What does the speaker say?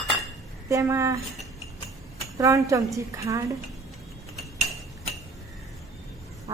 તેમાં 3 ચમચી ખાંડ.